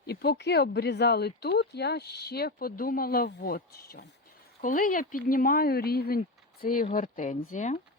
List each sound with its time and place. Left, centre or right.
0.1 s speech: left